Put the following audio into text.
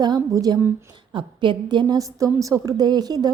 അപ്യദ്യനസ്ത്വം സുഹൃദേ.